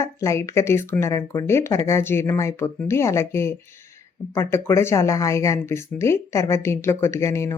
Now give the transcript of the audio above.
లైట్గా తీసుకున్నారనుకోండి త్వరగా జీర్ణం అయిపోతుంది. అలాగే పొట్టకు కూడా చాలా హాయిగా అనిపిస్తుంది. తర్వాత దీంట్లో కొద్దిగా నేను